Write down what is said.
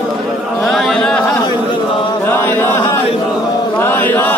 لا إله إلا الله، لا إله إلا الله.